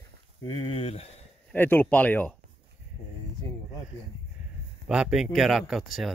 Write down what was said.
Kyllä. Ei tullut paljon. Ei, siinä jotain pieni. Vähän pinkkiä rakkautta siellä.